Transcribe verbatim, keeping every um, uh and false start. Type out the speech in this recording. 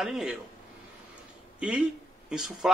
Marinheiro. E insuflar.